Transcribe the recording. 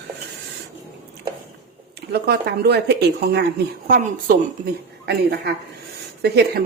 แล้วก็ตามด้วยพระเอกของงานนี่ ความส้มนี่ อันนี้นะคะ จะเฮ็ดให้